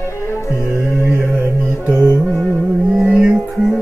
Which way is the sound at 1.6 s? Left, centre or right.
Centre.